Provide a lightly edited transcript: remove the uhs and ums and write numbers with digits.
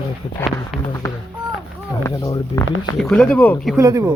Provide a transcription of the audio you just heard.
রেখেছে এমন সুন্দর করে। যেন ওর বেবি। কি খুলে দেবো? কি খুলে দেবো?